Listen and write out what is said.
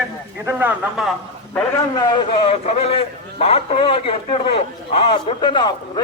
ಇದನ್ನ ನಮ್ಮ ಬೆಳಗಾವಿ ಸಭೆಯಲ್ಲಿ ಮಹತ್ವವಾಗಿ ಎತ್ತಿಡಿದು ಆ ದುಡ್ಡನ್ನ.